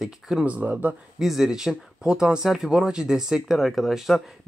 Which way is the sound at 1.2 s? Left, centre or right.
Centre.